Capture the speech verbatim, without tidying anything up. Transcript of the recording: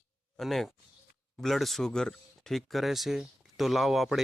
અને blood sugar ઠીક કરે છે. તો લાવો આપણે.